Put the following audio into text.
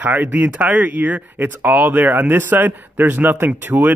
The entire ear, it's all there. On this side, there's nothing to it.